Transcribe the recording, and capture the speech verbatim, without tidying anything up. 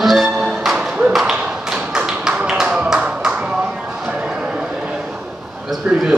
That's pretty good.